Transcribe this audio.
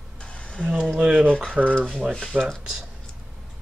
And a little curve like that.